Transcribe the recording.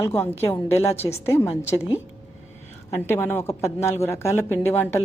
అంకె ఉండేలా చేస్తే మంచిది. అంటే మనం ఒక 14 రకాల పిండి వంటలు.